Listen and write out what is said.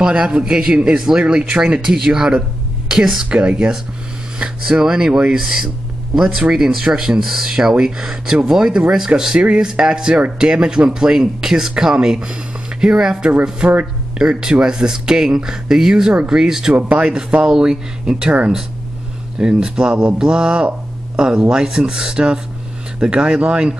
Application is literally trying to teach you how to kiss good, I guess. So anyways, let's read the instructions, shall we? To avoid the risk of serious accident or damage when playing Kiskami, hereafter referred to as this game, the user agrees to abide the following in terms. And blah blah blah, license stuff, the guideline.